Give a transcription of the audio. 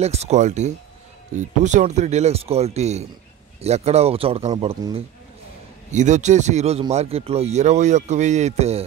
Deluxe quality, ఈ 273 deluxe quality ఎక్కడా ఒక చోట కనపడుతుంది. ఇది వచ్చేసి ఈరోజు మార్కెట్లో 21,000 అయితే.